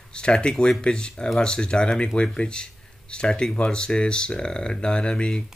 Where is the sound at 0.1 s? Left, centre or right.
Left.